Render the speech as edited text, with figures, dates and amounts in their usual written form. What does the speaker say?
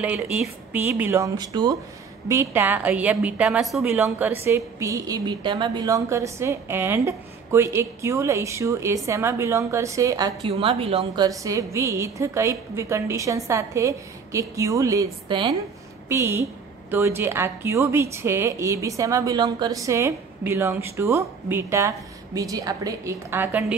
લઈ લો, if P belongs to beta. અહીંયા બીટામાં શું બિલોંગ કરશે? પી એ બીટામાં બિલોંગ કરશે. એન્ડ કોઈ એક ક્યુ લઈશું, એ શેમાં બિલોંગ કરશે? આ ક્યુમાં બિલોંગ કરશે. વિથ કઈ કન્ડિશન સાથે? કે ક્યુ લેસ ધેન પી. તો જે આ ક્યુ બી છે એ બી શેમાં બિલોંગ કરશે? Belongs to beta. બીજી આપણે એક આ કન્ડિશન.